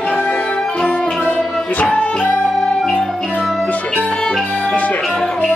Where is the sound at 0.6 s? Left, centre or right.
Centre.